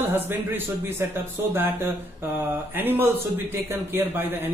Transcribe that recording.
Husbandry should be set up so that animals should be taken care by the